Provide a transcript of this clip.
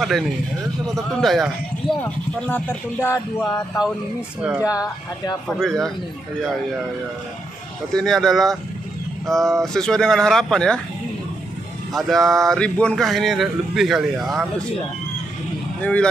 Ada ini, sempat tertunda ya? Iya, pernah tertunda 2 tahun ini semenjak ada pandemi ya? Ini. Iya. Berarti ini adalah sesuai dengan harapan ya? Ada ribuan kah ini, lebih kali ya? Lebih lah. Ini wilayah.